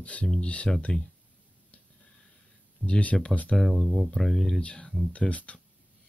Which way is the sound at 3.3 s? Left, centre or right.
Left.